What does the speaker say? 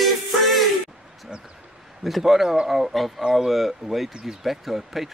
Free. It's part of our way to give back to our patrons.